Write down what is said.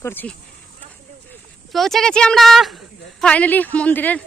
করছি। পৌঁছে গেছি আমরা ফাইনালি মন্দিরের।